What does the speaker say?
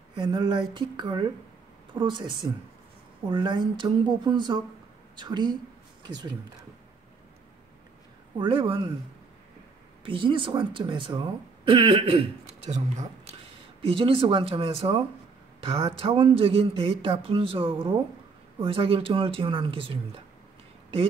Analytical Processing, 온라인 정보 분석 처리 기술입니다. OLAP은 비즈니스 관점에서 죄송합니다. 비즈니스 관점에서 다차원적인 데이터 분석으로 의사결정을 지원하는 기술입니다.